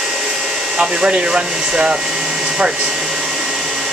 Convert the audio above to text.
I'll be ready to run these parts.